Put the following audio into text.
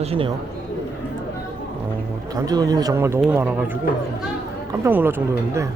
하시네요. 단체 손님이 정말 너무 많아가지고 깜짝 놀랄 정도였는데.